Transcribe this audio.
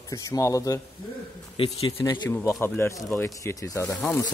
Türk malıdır. Etiketinə kimi baxa bilərsiniz. Bax, etiketi zaten. Hamısı.